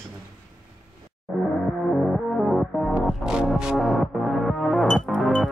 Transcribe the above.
(no speech)